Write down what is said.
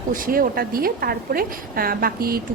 কষিয়ে ওটা দিয়ে তারপরে বাকি।